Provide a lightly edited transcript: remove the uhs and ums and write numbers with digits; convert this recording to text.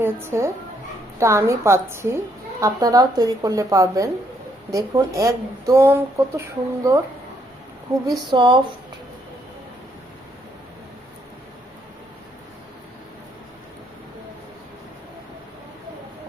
হয়েছে, এটা আমি পাচ্ছি, আপনারাও তৈরি করলে পারবেন। দেখুন একদম কত সুন্দর, খুবই সফট।